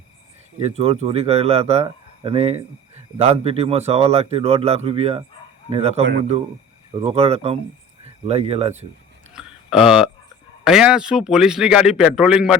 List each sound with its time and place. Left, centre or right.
0.8 s a man's voice: centre
9.3 s a sound: centre
10.6 s speech: centre